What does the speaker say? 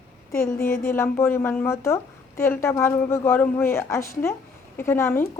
তেল দিয়ে দিলাম পরিমাণ মতো। তেলটা ভালোভাবে গরম হয়ে আসলে এখানে আমি